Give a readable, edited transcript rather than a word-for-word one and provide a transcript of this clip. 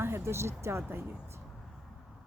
До життя дають.